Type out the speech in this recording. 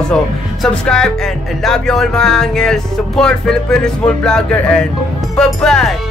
So, subscribe and I love you all, mga angels. Support Filipino Small Vlogger and bye-bye!